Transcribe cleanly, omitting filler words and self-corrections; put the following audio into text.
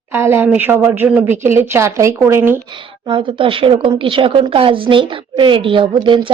তাহলে আমি সবার জন্য বিকেলে চাটাই করে নিই, নয়তো তো আর সেরকম কিছু এখন কাজ নেই। তারপরে রেডি হবো, দেন।